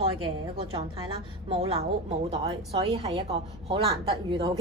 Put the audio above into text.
開嘅一個狀態啦，冇紐冇袋，所以係一個好難得遇到。